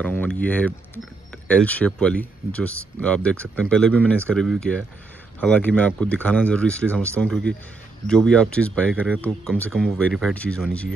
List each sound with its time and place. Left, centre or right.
0.0 s speech: centre